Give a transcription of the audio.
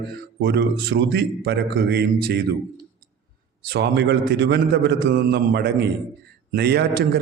ഒരു ശ്രുതി പരക്കുകയും ചെയ്തു. സ്വാമികൾ തിരുവനന്തപുരത്തു നിന്നും മടങ്ങി നെയ്യാറ്റിൻകര.